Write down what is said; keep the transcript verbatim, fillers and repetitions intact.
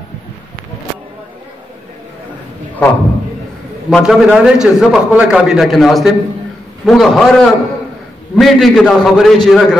ها، مطلب دا دی چې زه په خپله کابینه کې ناست یم، موږ هر میټینګ کې دا خبرې چې.